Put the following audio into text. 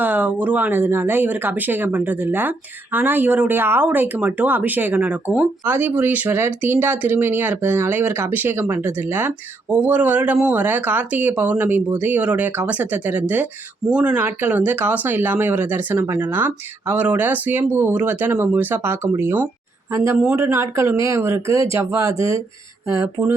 உருவானதுனால இவருக்கு அபிஷேகம் பண்ணுறதில்ல. ஆனால் இவருடைய ஆவுடைக்கு மட்டும் அபிஷேகம் நடக்கும். ஆதிபுரீஸ்வரர் தீண்டா திருமேனியாக இருப்பதனால இவருக்கு அபிஷேகம் பண்ணுறதில்ல. ஒவ்வொரு வருடமும் வர கார்த்திகை பௌர்ணமி போது இவருடைய கவசத்தை திறந்து 3 நாட்கள் வந்து கவசம் இல்லாமல் இவரை தரிசனம் பண்ணலாம். அவரோட சுயம்பு உருவத்தை நம்ம முழுசாக பார்க்க முடியும். அந்த 3 நாட்களுமே இவருக்கு ஜவ்வாது, புனு.